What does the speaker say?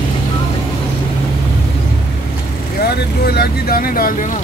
यार एक दो इलायची दाने डाल देना।